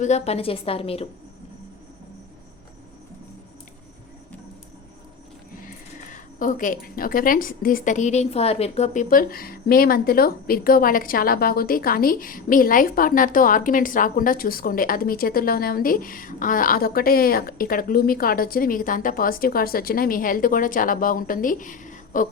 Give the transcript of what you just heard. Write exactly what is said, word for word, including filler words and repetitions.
పనిచేస్తారు మీరు. Okay okay friends, this the reading for Virgo people. May మంత్లో Virgo వాళ్ళకి చాలా బాగుంది. కానీ మీ లైఫ్ పార్ట్నర్తో ఆర్గ్యుమెంట్స్ రాకుండా చూసుకోండి, అది మీ చేతుల్లోనే ఉంది. అదొక్కటే ఇక్కడ గ్లూమీ కార్డ్ వచ్చింది, మిగతా అంతా పాజిటివ్ కార్డ్స్ వచ్చినాయి. మీ హెల్త్ కూడా చాలా బాగుంటుంది. ఓకే.